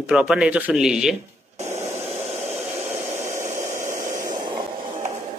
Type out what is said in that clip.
Proper नहीं तो सुन लीजिए।